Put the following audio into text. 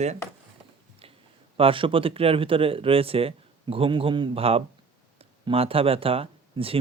পার্শ্ব প্রতিক্রিয়ার ভিতরে রয়েছে ঘুম ঘুম ভাব, মাথা ব্যথা, ঝিম।